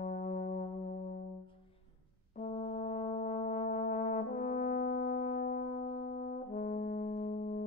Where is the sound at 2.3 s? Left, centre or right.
Left.